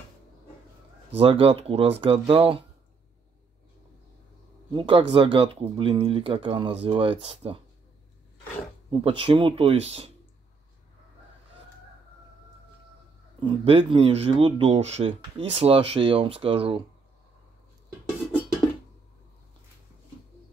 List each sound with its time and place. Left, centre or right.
1.1 s speech: right
4.7 s speech: right
9.0 s speech: right
13.4 s speech: right